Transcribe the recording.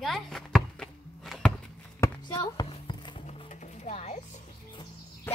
Guys. So, guys.